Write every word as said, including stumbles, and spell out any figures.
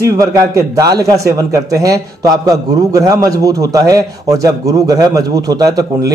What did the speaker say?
भी प्रकार के दाल का सेवन करते हैं तो आपका गुरु ग्रह मजबूत होता है, और जब गुरु ग्रह मजबूत होता है तो कुंडली।